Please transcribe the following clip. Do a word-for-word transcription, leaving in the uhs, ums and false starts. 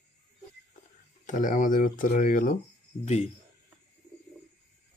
তাহলে আমাদের উত্তর হয়ে গেল বি।